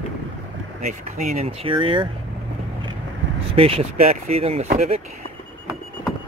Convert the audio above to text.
Nice clean interior. Spacious back seat in the Civic.